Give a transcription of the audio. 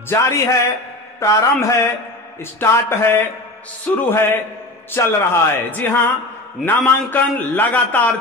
जारी है, प्रारंभ है, स्टार्ट है, शुरू है, चल रहा है। जी हां, नामांकन लगातार।